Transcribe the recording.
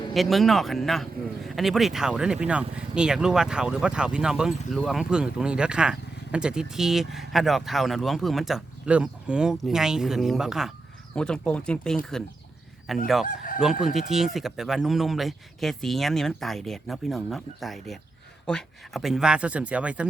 เห็ดเมืองนอกหั่นเนาะ อันนี้บ่ได้เฒ่าเด้อเนี่ยพี่น้อง นี่อยากรู้ว่าเฒ่าหรือบ่เฒ่าพี่น้องเบิ่งรวงผึ้งตรงนี้เด้อค่ะ มันจะถี่ๆ ถ้าดอกเฒ่านะรวงผึ้งมันจะเริ่มหูใหญ่ขึ้น เห็นบ่ค่ะ หูจงโปงจริงเป้งขึ้น อันดอกรวงผึ้งถี่ๆ จังซี่ก็แปลว่านุ่มๆ เลย แค่สียามนี้มันตายแดดเนาะพี่น้องเนาะ มันตายแดด โอ้ย เอาเป็นว่าสาวเสริมสิเอาไว้ส่ำ